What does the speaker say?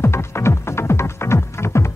(no speech)